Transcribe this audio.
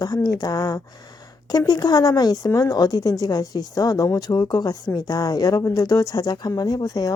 합니다. 캠핑카 하나만 있으면 어디든지 갈 수 있어 너무 좋을 것 같습니다. 여러분들도 자작 한번 해보세요.